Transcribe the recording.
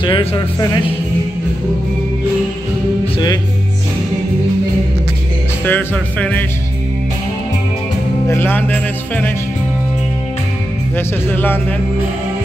Stairs are finished. See? The stairs are finished. The landing is finished. This is the landing.